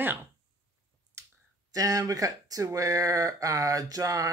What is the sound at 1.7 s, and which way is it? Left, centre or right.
Speech, right.